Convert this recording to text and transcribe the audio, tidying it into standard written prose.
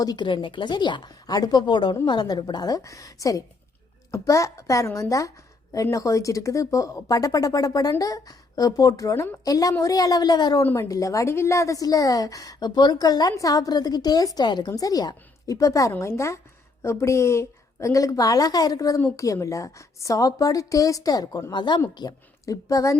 கொதிக்கிற எண்ணெய்க்குள்ள. சரியா? அடுப்பை போடணும், மறந்துடக்கூடாது. சரி, இப்போ பாருங்க, இந்த எண்ணெய் கொதிச்சிருக்குது. இப்போ பட பட பட படண்டு போட்டுறணும். எல்லாம் ஒரே அளவில் வரணும் இல்லை, வடிவில்லாத சில பொருட்கள்லாம் சாப்பிட்றதுக்கு டேஸ்ட்டாக இருக்கும். சரியா? இப்போ பாருங்க, இந்த இப்படி எங்களுக்கு இப்போ அழகாக இருக்கிறது முக்கியம் இல்லை, சாப்பாடு டேஸ்ட்டாக இருக்கணும், அதான் முக்கியம். இப்போ வந்து.